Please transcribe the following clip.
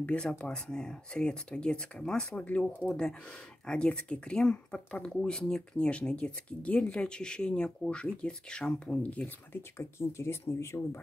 Безопасное средство, детское масло для ухода, детский крем под подгузник, нежный детский гель для очищения кожи и детский шампунь-гель. Смотрите, какие интересные веселые.